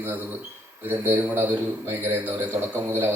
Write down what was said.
അത് ഇവർ രണ്ടുപേരും കൂടെ അതൊരു ഭയങ്കര, എന്താ പറയുക, തുടക്കം മുതൽ.